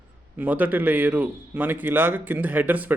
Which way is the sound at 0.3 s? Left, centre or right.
Centre.